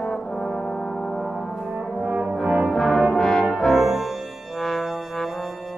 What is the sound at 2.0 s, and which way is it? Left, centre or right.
Brass instrument, centre.